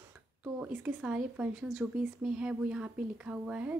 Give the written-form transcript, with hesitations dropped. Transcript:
तो इसके सारे फंक्शंस जो भी इसमें है वो यहाँ पे लिखा हुआ है।